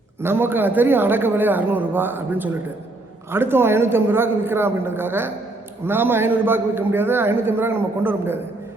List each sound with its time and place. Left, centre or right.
0.2 s a man's voice: centre